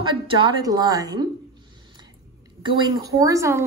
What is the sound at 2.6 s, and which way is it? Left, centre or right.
A woman's voice, centre.